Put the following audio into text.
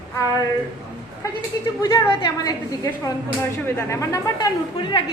আর যদি কিছু বোঝার হয় আমার একটু জিজ্ঞেস করেন, কোনো অসুবিধা নেই। আমার নাম্বারটা নোট করে রাখি।